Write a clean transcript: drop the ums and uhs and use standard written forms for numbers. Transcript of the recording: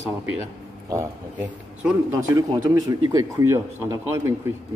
38啦。啊，OK。所以当时你看，做咩事？伊阁会开哦，39彼边开。